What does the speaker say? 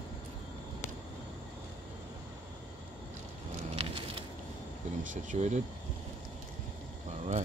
And get them situated. All right.